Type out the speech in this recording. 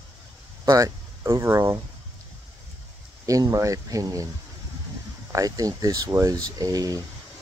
But overall, in my opinion, I think this was a